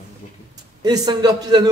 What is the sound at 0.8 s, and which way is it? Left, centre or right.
Speech, centre.